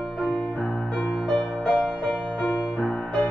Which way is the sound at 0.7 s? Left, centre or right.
Centre.